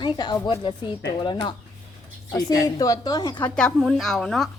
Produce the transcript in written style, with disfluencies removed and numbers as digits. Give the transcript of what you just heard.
ให้ก็เอาเบิดละสี่ตัวแล้วเนาะ เอาสี่ตัวตัวให้เขาจับหมุนเอาเนาะ